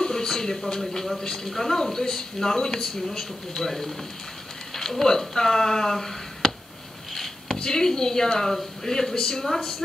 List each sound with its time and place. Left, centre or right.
0.0 s speech: centre
7.5 s speech: centre